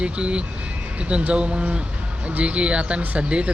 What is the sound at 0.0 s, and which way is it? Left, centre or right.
Speech, right.